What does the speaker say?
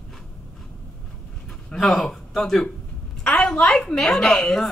No, don't do. I like mayonnaise.